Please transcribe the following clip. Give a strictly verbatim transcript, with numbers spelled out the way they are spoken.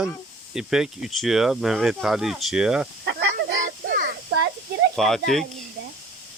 İpek içiyor, Mehmet Ali içiyor. Fatih yine kendi Fatih. halinde.